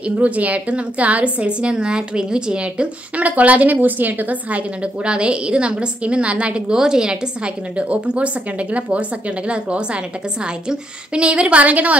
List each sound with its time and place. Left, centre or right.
0.2 s a woman's voice: right
3.3 s a woman's voice: right
5.0 s a woman's voice: right